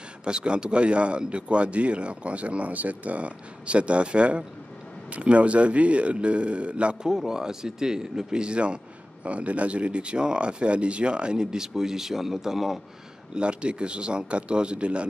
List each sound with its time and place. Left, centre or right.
0.2 s a man's voice: right
7.1 s a man's voice: centre
13.3 s a man's voice: right